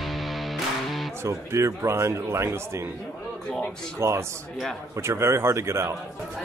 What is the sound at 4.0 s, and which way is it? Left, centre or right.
Speech, right.